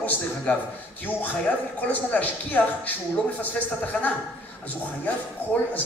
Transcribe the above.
דרך אגב, כי הוא חייב כל הזמן להשגיח שהוא לא מפספס את התחנה. אז הוא חייב כל הזמן.